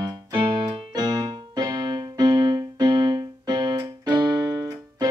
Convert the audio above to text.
(no speech)